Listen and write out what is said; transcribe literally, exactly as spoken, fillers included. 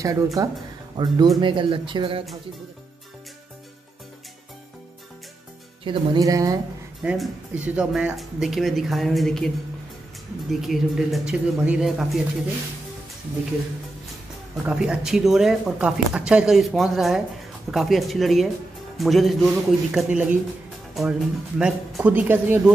है डोर का। और डोर में एक लच्छे वगैरह हर चीज़ बहुत अच्छे तो बन ही रहे हैं। इसे तो मैं देखिए मैं दिखा रहा हूँ, देखिए देखिए सब लच्छे तो बन ही रहे हैं काफ़ी अच्छे से देखिए। और काफ़ी अच्छी डोर है और काफ़ी अच्छा इसका रिस्पॉन्स रहा है और काफ़ी अच्छी लड़ी है। मुझे तो इस डोर में कोई दिक्कत नहीं लगी और मैं खुद ही कह सकता हूँ डोर।